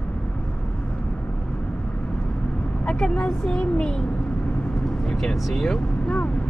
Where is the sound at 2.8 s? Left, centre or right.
Left.